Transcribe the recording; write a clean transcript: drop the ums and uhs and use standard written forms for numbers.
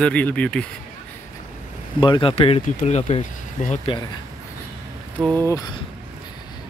The real beauty. बड़ का पेड़, पीपल का पेड़ बहुत प्यारा है। तो।